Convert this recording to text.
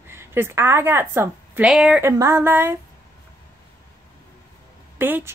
Just, I got some flair in my life, bitch.